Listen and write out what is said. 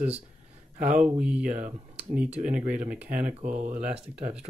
Is how we need to integrate a mechanical elastic type structure.